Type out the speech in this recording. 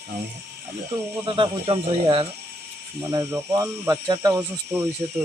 আমি তো কথাটা কইতাম চাই আর মানে যখন বাচ্চাটা অসুস্থ হয়েছে তো।